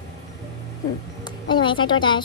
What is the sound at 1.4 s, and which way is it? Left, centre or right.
Speech, centre.